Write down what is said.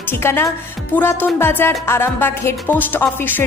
ঠিকানা পুরাতন বাজার, আরামবাগ হেডপোস্ট অফিসের।